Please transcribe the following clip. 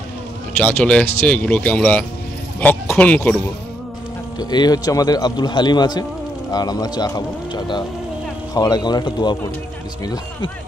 চা চলে এসছে, এগুলোকে আমরা ভক্ষণ করব। তো এই হচ্ছে আমাদের আব্দুল হালিম আছে, আর আমরা চা খাবো। চাটা খাওয়ার আগে আমরা একটা দোয়া পড়ি, বিসমিল্লাহ।